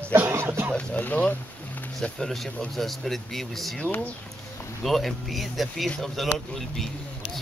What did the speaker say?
The grace of Christ our Lord, the fellowship of the Spirit be with you. Go in peace. The peace of the Lord will be with you.